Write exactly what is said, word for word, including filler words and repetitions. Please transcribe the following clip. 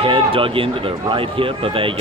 Head dug into the right hip of Aguilar.